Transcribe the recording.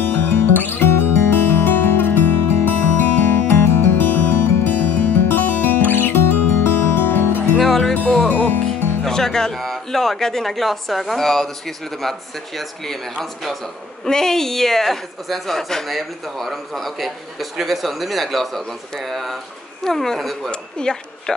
Nu håller vi på och försöka laga dina glasögon. Ja, det skulle ju sluta med att Setchia skulle ge mig hans glasögon. Nej! Och sen sa jag, nej, jag vill inte ha dem. Och så sa han, okej, jag skruvar sönder mina glasögon så kan du få dem. Hjärta.